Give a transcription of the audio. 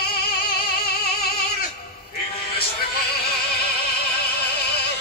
In este.